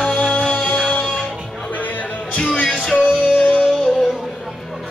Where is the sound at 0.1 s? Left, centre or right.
Left.